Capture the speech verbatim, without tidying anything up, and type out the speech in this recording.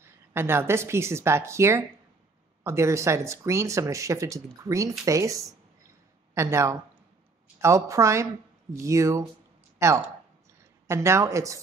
And now this piece is back here. On the other side it's green, so I'm gonna shift it to the green face. And now L prime, U, L. And now it's